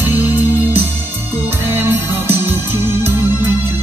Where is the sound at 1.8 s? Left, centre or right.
Right.